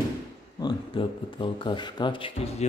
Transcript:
Вот до потолка шкафчики сделаны.